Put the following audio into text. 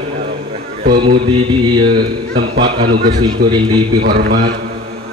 Pemudi di ieu tempat anu ku sim kuring dipihormat.